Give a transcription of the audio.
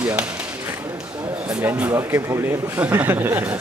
Ja. Dann wären die überhaupt kein Problem.